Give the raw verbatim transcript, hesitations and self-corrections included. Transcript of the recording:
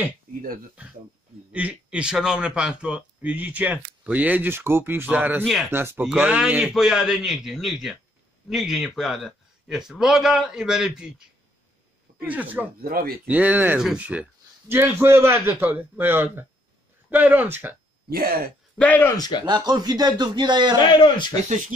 Idę tam. I, i szanowne państwo, widzicie? Pojedziesz, kupisz zaraz O, nie, na spokojnie. Ja nie pojadę nigdzie, nigdzie. Nigdzie nie pojadę. Jest woda i będę pić. I wszystko. Zdrowie ci. Nie denerwuj się. Dziękuję bardzo tobie, majorze. Daj rączkę. Nie. Daj rączkę. Dla konfidentów nie daję rady. Daj rączkę. Jesteś.